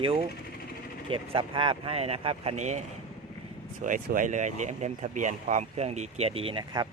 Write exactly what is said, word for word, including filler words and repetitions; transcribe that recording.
ว เก็บสภาพให้นะครับคันนี้ สวยๆเลยเล่มเล่มทะเบียนพร้อมเครื่องดีเกียร์ดีนะครับ